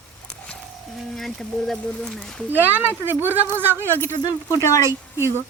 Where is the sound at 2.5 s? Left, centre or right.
Right.